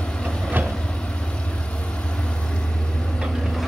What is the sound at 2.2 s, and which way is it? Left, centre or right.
Vehicle, centre.